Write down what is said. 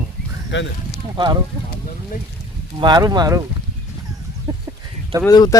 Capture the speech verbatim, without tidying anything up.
મારું મારું મારું તમે તો ઉતાર.